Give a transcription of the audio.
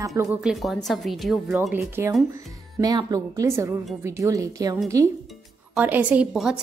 आप लोगों के लिए कौन सा वीडियो व्लॉग लेके आऊँ, मैं आप लोगों के लिए ज़रूर वो वीडियो लेके आऊँगी। और ऐसे ही बहुत।